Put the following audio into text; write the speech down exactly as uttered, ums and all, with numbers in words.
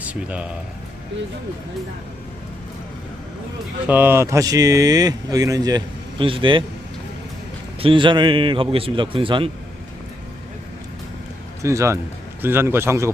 있습니다. 자, 다시 여기는 이제 분수대 군산을 가보겠습니다. 군산. 군산. 군산과 장수가.